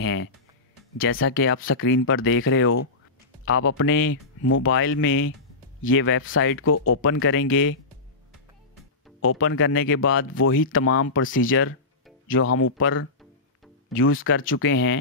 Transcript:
हैं। जैसा कि आप स्क्रीन पर देख रहे हो, आप अपने मोबाइल में ये वेबसाइट को ओपन करेंगे। ओपन करने के बाद वही तमाम प्रोसीजर जो हम ऊपर यूज़ कर चुके हैं।